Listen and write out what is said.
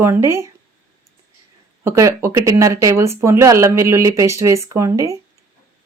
1.5 table స్పూన్లు అల్లం వెల్లుల్లి పేస్ట్ వేసుకోండి.